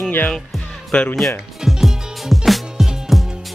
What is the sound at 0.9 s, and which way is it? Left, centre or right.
Speech, left.